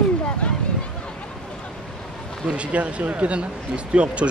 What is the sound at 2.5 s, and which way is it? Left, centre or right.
Speech, right.